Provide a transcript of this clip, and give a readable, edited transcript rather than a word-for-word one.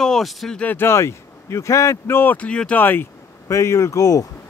Knows till they die. You can't know till you die where you'll go.